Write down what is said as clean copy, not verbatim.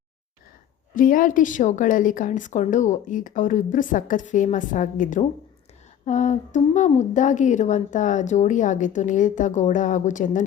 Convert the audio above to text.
Reality ಶೋಗಳಲ್ಲಿ ಕಾಣಿಸ್ಕೊಂಡು ಈಗ ಅವರಿಬ್ಬರು ಸಖತ್ ಫೇಮಸ್ ಆಗಿದ್ದರು. ತುಂಬ ಮುದ್ದಾಗಿ ಇರುವಂಥ ಜೋಡಿ ಆಗಿತ್ತು ನಿವೇದಿತಾ ಗೌಡ ಹಾಗೂ ಚಂದನ್.